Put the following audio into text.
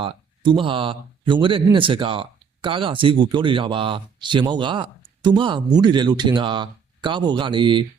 သူမဟာလွန်ခဲ့တဲ့နှစ်20ကကားကဈေးကိုပြောနေတာပါ။ယာဉ်မောင်းကသူမမူးနေတယ်လို့ထင်ကာကားပေါ်ကနေ